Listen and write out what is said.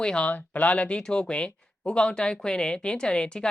ဝေဟာဗလာလက်သီးထိုးခွင့်ဦးခေါင်းတိုက်ခွင့်နဲ့ပြင်းထန်တဲ့ထိခိုက်